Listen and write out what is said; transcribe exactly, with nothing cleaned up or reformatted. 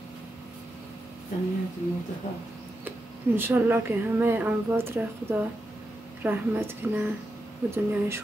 انشالله که همه اموات را خدا رحمت کنه و دنیایش.